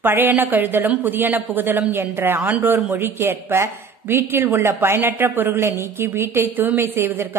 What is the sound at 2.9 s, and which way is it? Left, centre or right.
A woman's voice, right.